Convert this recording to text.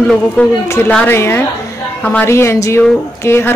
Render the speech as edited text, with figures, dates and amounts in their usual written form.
लोगों को खिला रहे हैं। हमारी एनजीओ के हर।